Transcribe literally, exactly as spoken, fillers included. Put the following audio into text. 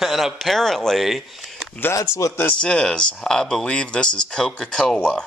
And apparently, that's what this is. I believe this is Coca-Cola.